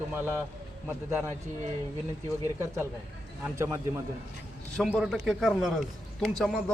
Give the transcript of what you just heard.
तुम्हाला मतदानाची विनंती वगैरे करचाल काय आमच्या माध्यमातून? 100% करणारच तुमच्या.